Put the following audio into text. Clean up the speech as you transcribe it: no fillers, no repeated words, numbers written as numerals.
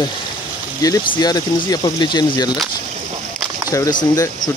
Gelip ziyaretinizi yapabileceğiniz yerler. Çevresinde çocuk.